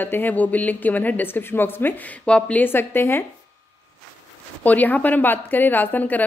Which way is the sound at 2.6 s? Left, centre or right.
Left.